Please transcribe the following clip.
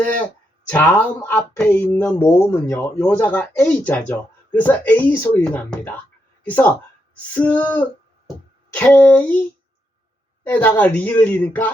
자음 앞에 있는 모음은요, 요자가 A자죠. 그래서 A 소리 납니다. 그래서 스, K에다가 리을이니까.